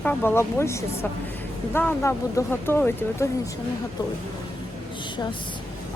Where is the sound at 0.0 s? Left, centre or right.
Centre.